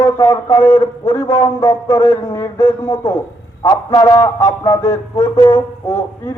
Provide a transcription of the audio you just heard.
সরকারের পরিবহন দপ্তরের নির্দেশ মতো আপনারা আপনাদের টোটো ও।